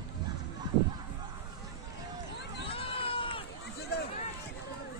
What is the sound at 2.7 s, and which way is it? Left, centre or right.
Run, left.